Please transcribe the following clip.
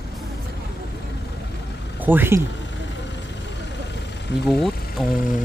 거의 이곳.